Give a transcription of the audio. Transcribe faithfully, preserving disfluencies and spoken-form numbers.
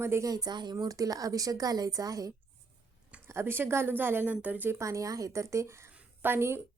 मध्ये घ्यायचं आहे, मूर्तीला अभिषेक घालायचा आहे. अभिषेक घालून झाल्यानंतर जे पाणी आहे तर ते पाणी.